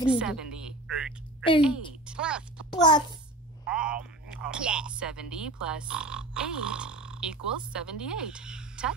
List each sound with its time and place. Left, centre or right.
0.2 s speech: centre
2.7 s a child's voice: centre
3.7 s speech: centre